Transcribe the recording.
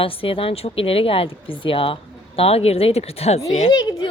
Kırtasiyeden çok ileri geldik biz ya. Daha gerideydi kırtasiye. Nereye gidiyor?